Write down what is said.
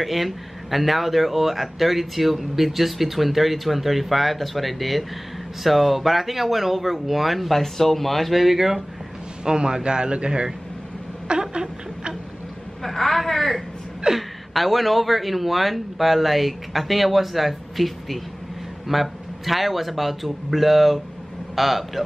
In, and now they're all at 32, just between 32 and 35. That's what I did. So, but I think I went over one by so much, baby girl. Oh my god, look at her. My eye hurts. I went over in one by like, I think it was like 50. My tire was about to blow up though.